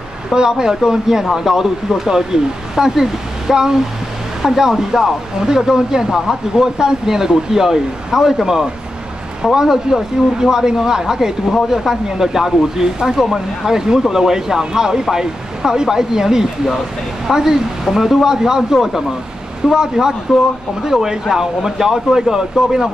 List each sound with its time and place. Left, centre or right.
0.3 s speech: right